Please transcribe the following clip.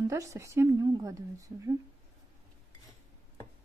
Карандаш совсем не угадывается уже.